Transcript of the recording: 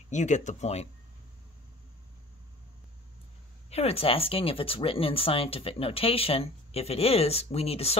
You get the point. Here it's asking if it's written in scientific notation. If it is, we need to